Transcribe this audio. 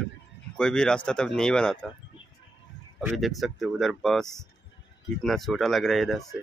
कोई भी रास्ता तब नहीं बना था। अभी देख सकते हो उधर बस कितना छोटा लग रहा है इधर से।